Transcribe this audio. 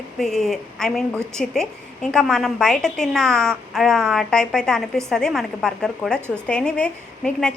I mean గుచ్చితే ఇంకా మనం బయట తిన్న టైప్ అయితే అనిపిస్తుంది మనకి బర్గర్ కూడా చూస్తే. ఎనీవే మీకు నచ్చి.